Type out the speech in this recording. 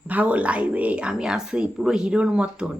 ভাবো লাইভে আমি আসি পুরো হিরোর মতন।